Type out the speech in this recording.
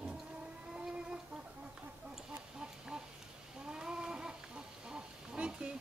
Vicky.